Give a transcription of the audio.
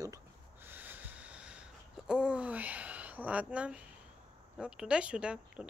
Ой, ладно. Вот туда-сюда, туда.